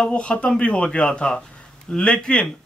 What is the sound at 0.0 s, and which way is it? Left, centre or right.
A man's voice, centre.